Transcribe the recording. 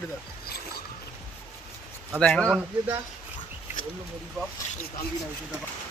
அதான் எனக்கு ஒன்று. ஒன்று முடிப்பா. தம்பி நான்.